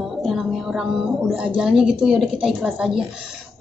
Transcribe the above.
Yang namanya orang udah ajalnya gitu ya udah kita ikhlas aja.